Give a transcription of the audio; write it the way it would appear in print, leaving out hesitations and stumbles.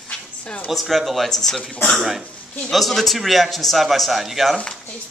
So let's grab the lights so people can write. Those are the two reactions side by side. You got them?